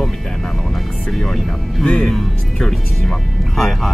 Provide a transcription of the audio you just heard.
みたいなのをなんかするようになって、ちょっと距離縮まって、